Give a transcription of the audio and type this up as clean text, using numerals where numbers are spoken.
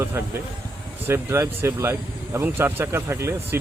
থাকবে। Safe drive save life এবং চার চাকা থাকলে সিট।